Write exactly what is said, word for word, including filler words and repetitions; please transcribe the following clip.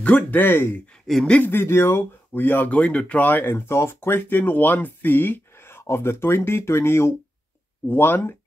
Good day! In this video, we are going to try and solve question one C of the twenty twenty-one.